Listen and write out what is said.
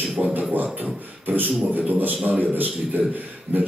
54. Presumo che Thomas Mali abbia scritte nel